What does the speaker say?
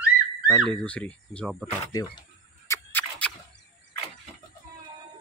पहले दूसरी जो आप बताते हो।